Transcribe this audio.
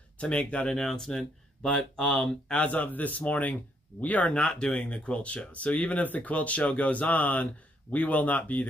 to make that announcement. But as of this morning, we are not doing the quilt show. So even if the quilt show goes on, we will not be there.